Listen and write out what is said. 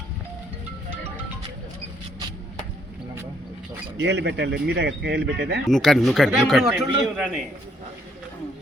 ఏళ్ళు పెట్టాలి, మీరే ఏళ్ళు పెట్టేదే. నువ్వు కానీ, నువ్వు కానీ, నువ్వు కానీ.